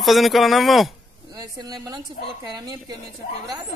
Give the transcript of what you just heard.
Fazendo com ela na mão? Você não lembra não que você falou que era minha porque a minha tinha quebrado?